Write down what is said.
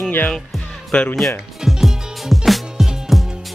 Yang barunya.